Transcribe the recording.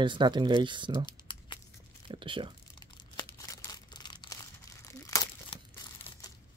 Natin guys, no? Ito siya.